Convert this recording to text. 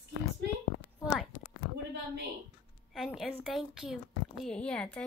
Excuse me? What? What about me? And thank you. Yeah, thank.